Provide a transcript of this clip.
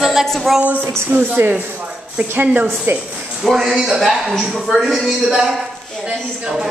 Alexa Rose exclusive, the kendo stick. You want to hit me in the back? Would you prefer to hit me in the back? Yeah. Then he's gonna.